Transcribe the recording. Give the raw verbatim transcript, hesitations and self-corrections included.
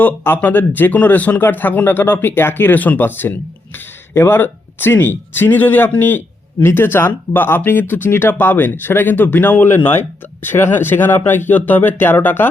তো আপনাদের যে কোনো রেশন কার্ড থাকুন না কেন, আপনি একই রেশন পাচ্ছেন। এবার চিনি, চিনি যদি আপনি নিতে চান বা আপনি কিন্তু চিনিটা পাবেন, সেটা কিন্তু বিনামূল্যে নয়। সেটা সেখানে আপনাকে কী করতে হবে, তেরো টাকা।